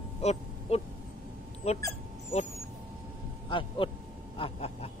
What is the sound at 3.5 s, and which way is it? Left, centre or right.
Speech, left.